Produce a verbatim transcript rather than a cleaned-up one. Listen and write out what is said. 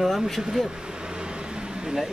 Amo xipiliew.